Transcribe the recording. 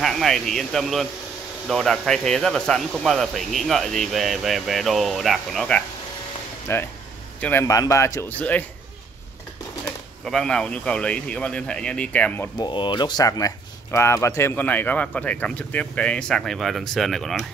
Hãng này thì yên tâm luôn, đồ đạc thay thế rất là sẵn, không bao giờ phải nghĩ ngợi gì về đồ đạc của nó cả. Đấy, trước em bán 3,5 triệu. Đấy, các bác nào nhu cầu lấy thì các bác liên hệ nhé, đi kèm một bộ đốc sạc này và thêm con này các bác có thể cắm trực tiếp cái sạc này vào đường sườn này của nó này.